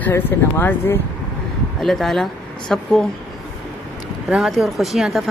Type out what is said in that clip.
घर से नवाज दे। अल्लाह ताला सबको राहत और खुशियाँ अता।